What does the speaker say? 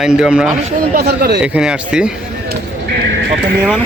Line দিয়ে আমরা এখানে আসছি।